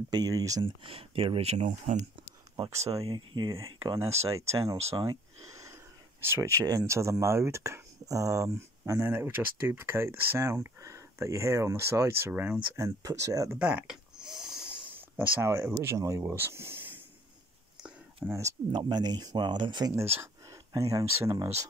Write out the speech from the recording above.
Be using the original, and like I say, you got an SA10 or something, switch it into the mode, and then it will just duplicate the sound that you hear on the side surrounds and puts it at the back. That's how it originally was. And there's not many, well, I don't think there's many home cinemas.